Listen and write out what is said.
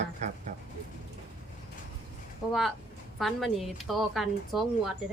ครับ ครับ เพราะว่าฝันมานี่ต่อกันสองงวด